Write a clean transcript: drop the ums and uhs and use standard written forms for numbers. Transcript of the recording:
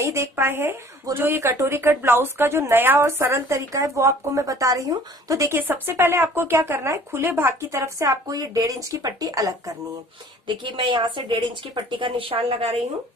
नहीं देख पाए हैं, वो जो ये कटोरी कट ब्लाउज का जो नया और सरल तरीका है वो आपको मैं बता रही हूँ। तो देखिए, सबसे पहले आपको क्या करना है, खुले भाग की तरफ से आपको ये 1.5 इंच की पट्टी अलग करनी है। देखिए, मैं यहाँ से 1.5 इंच की पट्टी का निशान लगा रही हूँ।